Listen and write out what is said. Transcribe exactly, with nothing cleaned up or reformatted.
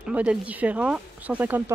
Modèle différent, cent cinquante par.